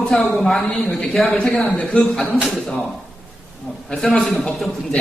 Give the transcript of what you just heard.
업체하고 많이 이렇게 계약을 체결하는데 그 과정 속에서 발생할 수 있는 법적 분쟁.